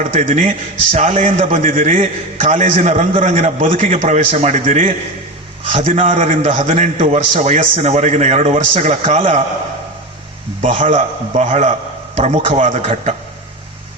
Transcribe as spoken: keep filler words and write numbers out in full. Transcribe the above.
ಇದ್ದೀನಿ. ಶಾಲೆಯಿಂದ ಬಂದಿದ್ದೀರಿ, ಕಾಲೇಜಿನ ರಂಗುರಂಗಿನ ಬದುಕಿಗೆ ಪ್ರವೇಶ ಮಾಡಿದ್ದೀರಿ. ಹದಿನಾರರಿಂದ ಹದಿನೆಂಟು ವರ್ಷ ವಯಸ್ಸಿನವರೆಗಿನ ಎರಡು ವರ್ಷಗಳ ಕಾಲ ಬಹಳ ಬಹಳ ಪ್ರಮುಖವಾದ ಘಟ್ಟ.